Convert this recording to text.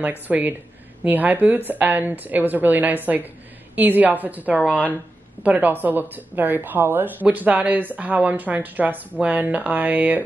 Like suede knee-high boots, and it was a really nice, like, easy outfit to throw on, but it also looked very polished, which that is how I'm trying to dress when I